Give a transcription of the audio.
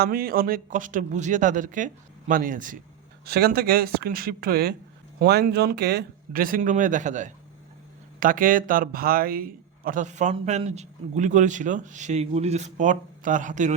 আমি অনেক কষ্টে বুঝিয়ে তাদেরকে মানিয়েছি। সেখান থেকে স্ক্রিন শিফট হয়ে হোয়াং জনকে ড্রেসিং রুমে দেখা যায়। তাকে তার ভাই অর্থাৎ ফ্রন্টম্যান গুলি করেছিল, সেই গুলির স্পট তার হাতে।